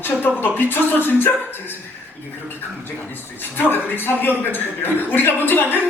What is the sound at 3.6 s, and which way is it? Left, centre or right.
A man's voice, left.